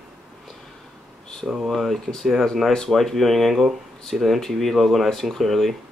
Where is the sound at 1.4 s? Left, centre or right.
Centre.